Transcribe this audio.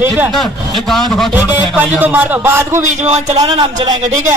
ठीक है? एक गाना दिखाओ। ठीक है, एक बाजू तो मार दो, बाद को बीच में वहां चलाना ना, हम चलाएंगे, ठीक है।